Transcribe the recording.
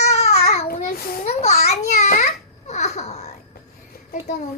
오늘 죽는 거 아니야? 아, 일단.